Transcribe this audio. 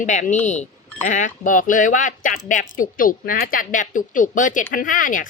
แบบนี้นะคะบอกเลยว่าจัดแบบจุกๆนะคะจัดแบบจุกๆเบอร์7,500เนี่ย